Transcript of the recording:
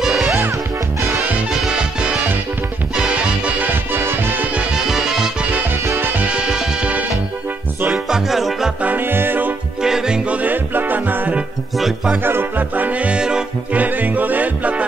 Soy pájaro platanero que vengo del platanar. Soy pájaro platanero que vengo del platanar.